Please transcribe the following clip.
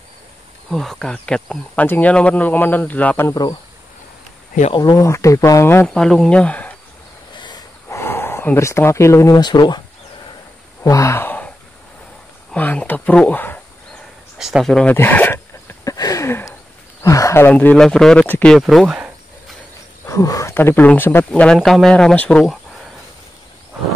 Kaget. Pancingnya nomor 0,08 bro. Ya Allah, gede banget palungnya. Hampir setengah kilo ini mas bro. Wow, mantap bro. Astagfirullahaladzim. Alhamdulillah bro, rezeki ya bro. Tadi belum sempat nyalain kamera mas bro.